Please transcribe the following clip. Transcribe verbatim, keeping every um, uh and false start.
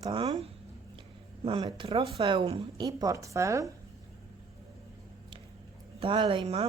Mamy trofeum i portfel. Dalej mamy.